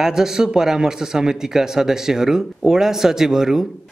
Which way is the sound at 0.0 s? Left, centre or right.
Centre.